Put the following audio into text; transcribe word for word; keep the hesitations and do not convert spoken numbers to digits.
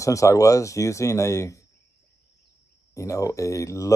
Since I was using a, you know, a